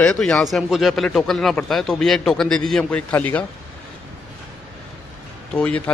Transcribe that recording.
है तो यहाँ से हमको जो है पहले टोकन लेना पड़ता है। तो भैया एक टोकन दे दीजिए हमको एक थाली का। तो ये थाली।